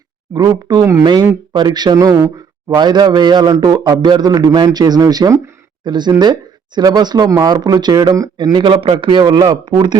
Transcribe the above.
Group 2 main పరీక్షను వాయిదా వేయాలంటూ అభ్యర్థులు డిమాండ్ చేసిన విషయం తెలిసిందే. సిలబస్లో మార్పులు చేయడం, ఎన్నికల ప్రక్రియ వల్ల పూర్తి.